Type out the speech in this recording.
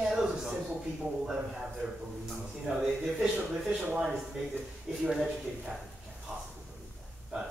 Yeah, those are simple people. We'll let them have their beliefs. You know, the official line is to make that if you're an educated Catholic, you can't possibly believe that. But